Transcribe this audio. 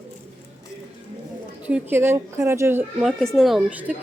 Türkiye'den Karaca markasından almıştık.